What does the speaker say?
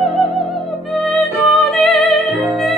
Non.